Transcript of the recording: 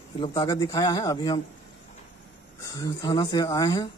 ये लोग ताकत दिखाया है। अभी हम थाना से आए हैं।